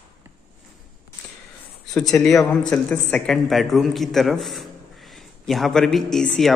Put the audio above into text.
सो चलिए अब हम चलते हैं सेकंड बेडरूम की तरफ। यहाँ पर भी एसी।